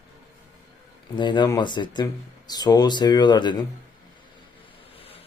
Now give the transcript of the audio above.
Neyden bahsettim? Soğuğu seviyorlar dedim.